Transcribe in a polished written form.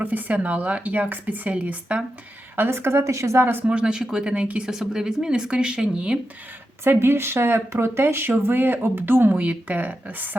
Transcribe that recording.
Професіонала, як спеціаліста. Але сказати, що зараз можна очікувати на якісь особливі зміни, скоріше ні. Це більше про те, що ви обдумуєте.